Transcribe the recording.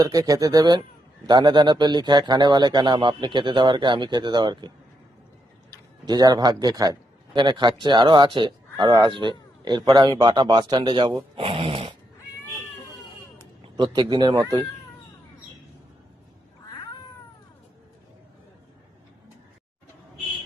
খেতে দেবেন। দানে দানে পে লিখা है খানে वाले का নাম। আপনি খেতে দেওয়ার কে, আমি খেতে দেওয়ার কে, যে যার ভাগ্যে খায়। এখানে খাচ্ছে, আরো আছে, আরো আসবে। এরপরে আমি বাটা বাস স্ট্যান্ডে যাব প্রত্যেক দিনের মতোই।